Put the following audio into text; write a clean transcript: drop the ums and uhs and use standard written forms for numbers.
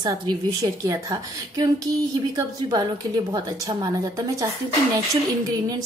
साथ review share किया था कि उनकी हिबिकप्स भी बालों के लिए बहुत अच्छा माना जाता है। मैं चाहती हूँ कि नेचुरल इंग्रेडिएंट्स।